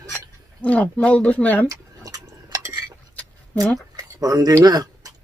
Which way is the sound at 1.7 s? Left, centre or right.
Right.